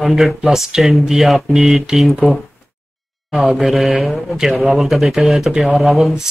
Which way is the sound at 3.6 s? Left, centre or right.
Centre.